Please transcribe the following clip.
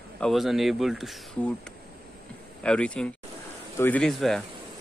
I was unable to shoot everything. तो इदरीस भैया।